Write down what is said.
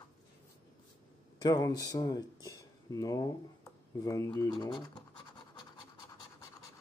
45, non. 22, non.